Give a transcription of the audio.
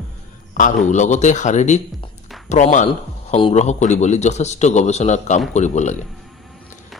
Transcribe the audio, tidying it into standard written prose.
আৰু লগতে শাৰীৰিক প্ৰমাণ সংগ্ৰহ কৰিবলৈ যথেষ্ট গৱেষণাৰ কাম কৰিব লাগে।